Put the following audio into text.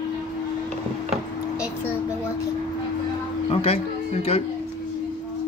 It's a little bit working. Okay, there you go.